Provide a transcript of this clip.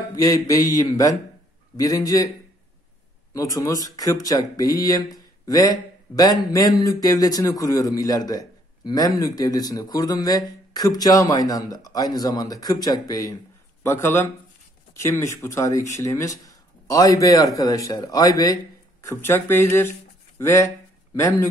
Bey'iyim ben. Birinci notumuz Kıpçak Bey'iyim ve ben Memlük Devleti'ni kuruyorum ileride. Memlük Devleti'ni kurdum ve Kıpçağım aynı zamanda Kıpçak Bey'im. Bakalım kimmiş bu tarihi kişiliğimiz? Aybey arkadaşlar. Aybey Kıpçak Bey'dir ve Memlük